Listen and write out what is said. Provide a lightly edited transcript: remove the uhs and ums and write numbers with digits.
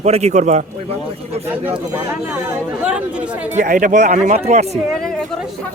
পরে কি করবা? কি এটা বল, আমি মাত্র আসছি।